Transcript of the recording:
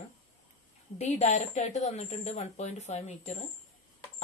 D direct ആയിട്ട് തന്നിട്ടുണ്ട് 1.5 metre.